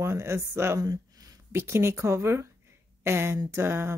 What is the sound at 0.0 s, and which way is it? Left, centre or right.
Speech, right.